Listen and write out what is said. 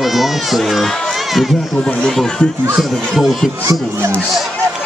Loss there. The tackle by number 57, Cole Fitzsimmons.